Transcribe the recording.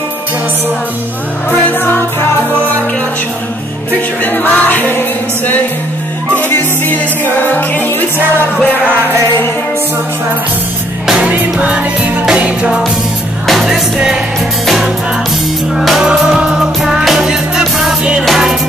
Got some words on cardboard, got your picture in my hand. Say, if you see this girl, can you tell her where I am? Some try to give me money, but they don't understand. I'm not broke, I'm just a broken heart.